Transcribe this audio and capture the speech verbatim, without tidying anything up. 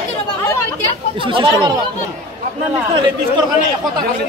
আপোনাৰ নিচিনা ৰেপিষ্টৰ কাৰণে এশ টকা।